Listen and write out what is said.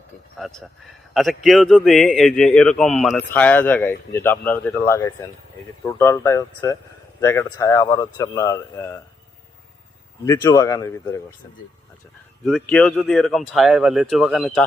আচ্ছা আচ্ছা, কেউ যদি এই যে এরকম মানে ছায়া জায়গায় যেটা আপনারা যেটা লাগাইছেন, এই যে টোটালটাই হচ্ছে জায়গাটা ছায়া, আবার হচ্ছে আপনার লিচু বাগানের ভিতরে করছেন। জি। আচ্ছা, যদি কেউ যদি এরকম ছায়া বা লিচু বাগানে চাষ